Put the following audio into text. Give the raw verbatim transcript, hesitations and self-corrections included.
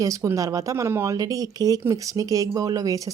చేసుకున్న తర్వాత మనం ఆల్రెడీ ఈ కేక్ మిక్స్ని కేక్ బౌల్లో వేసేసుకున్నాం.